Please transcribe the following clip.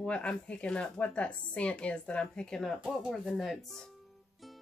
What I'm picking up, what that scent is that I'm picking up. What were the notes?